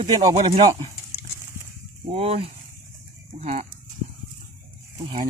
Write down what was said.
เต้นออกเบิดเลยพี่น้อง โอ้ย ต้องหา